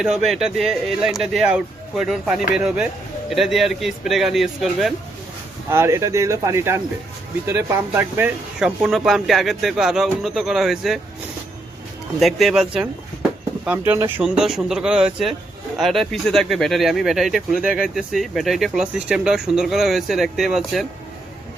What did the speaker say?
হবে এটা দিয়ে, এই লাইনটা দিয়ে আউট করিডোর পানি বের হবে। এটা দিয়ে আর কি স্প্রে গান ইউজ করবেন। আর এটা দিয়ে হলো পানি টানবে। ভিতরে পাম্প থাকবে। সম্পূর্ণ পাম্পটি আগের থেকে আরো উন্নত করা হয়েছে, দেখতেই পাচ্ছেন পাম্পটি অনেক সুন্দর সুন্দর করা হয়েছে। আর এটা পিছে থাকবে ব্যাটারি। আমি ব্যাটারিটা খুলে দেখাইতেছি। ব্যাটারিটা খোলার সিস্টেমটাও সুন্দর করা হয়েছে, দেখতেই পাচ্ছেন।